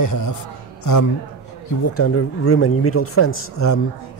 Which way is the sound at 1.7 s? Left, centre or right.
Left.